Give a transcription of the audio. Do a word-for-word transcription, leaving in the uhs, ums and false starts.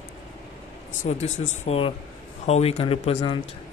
So this is for how we can represent.